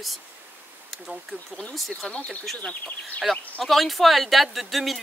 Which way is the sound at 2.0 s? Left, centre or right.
Centre.